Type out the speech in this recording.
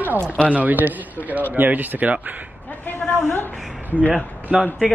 Oh no, we just took it out. Yeah, we just took it out. Let's take it out, look. Yeah. No, take it.